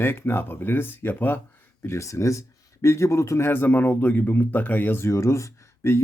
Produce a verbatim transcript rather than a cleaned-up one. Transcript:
Ne yapabiliriz? Yapabilirsiniz. Bilgi bulutunu her zaman olduğu gibi mutlaka yazıyoruz. Bilgi